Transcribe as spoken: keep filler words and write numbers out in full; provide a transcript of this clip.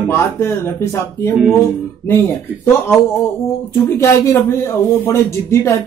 बात रफी साहब की है वो नहीं है। तो वो चूंकि क्या है कि रफी वो बड़े जिद्दी टाइप।